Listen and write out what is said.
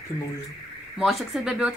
Que nojo. Mostra que você bebeu.